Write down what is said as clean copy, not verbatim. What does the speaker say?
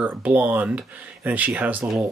Blonde, and she has little